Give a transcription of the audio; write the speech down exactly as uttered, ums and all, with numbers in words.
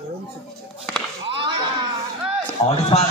Oliver.